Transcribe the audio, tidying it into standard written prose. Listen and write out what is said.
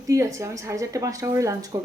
আছে, আমি 4:30 5টা করে লাঞ্চ করবো।